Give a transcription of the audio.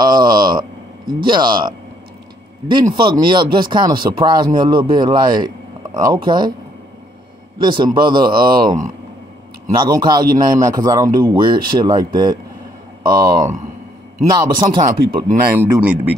Yeah. Didn't fuck me up, just kind of surprised me a little bit. Like, okay. Listen, brother, not gonna call your name out because I don't do weird shit like that. Nah, but sometimes people's name do need to be